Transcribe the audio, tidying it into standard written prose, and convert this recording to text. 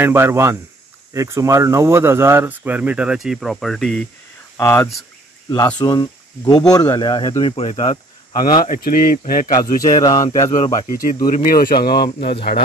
9/1 एक सुमार 90,000 square मिटराची property आज लासून गोबोर जाल्या हें तुमी पळयतात. हांगा एक्चुली हे काजूचें रान, त्याच बरोबर बाकीची दुर्मीळ अश्यो हांगा झाडां.